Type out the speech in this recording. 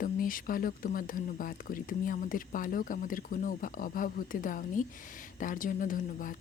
তো মেষপালক, তোমার ধন্যবাদ করি। তুমি আমাদের পালক, আমাদের কোনো অভাব হতে দাওনি, তার জন্য ধন্যবাদ।